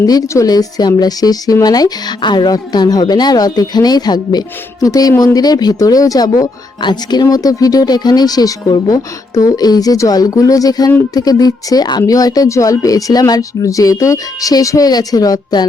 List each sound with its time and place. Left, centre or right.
0.0 s a woman's voice: left